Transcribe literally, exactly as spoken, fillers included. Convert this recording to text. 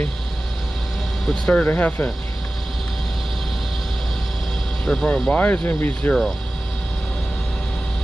Would start at a half inch. Start point Y is gonna be zero.